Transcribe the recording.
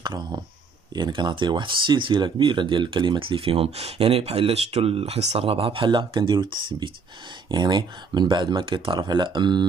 يقراهم، يعني كنعطيه واحد السلسلة كبيرة ديال الكلمات اللي فيهم، يعني بحال الا شفتوا الحصة الرابعة بحال كنديروا التثبيت، يعني من بعد ما كيتعرف على.